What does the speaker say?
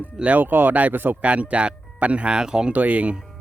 แล้วก็ได้ประสบการณ์จากปัญหาของตัวเอง